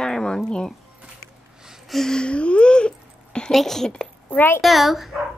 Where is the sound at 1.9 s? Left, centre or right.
Centre.